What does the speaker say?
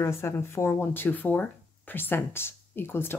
074124% equals to